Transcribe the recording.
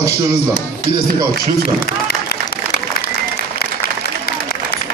Alkışlarınızla bir destek alkışı lütfen.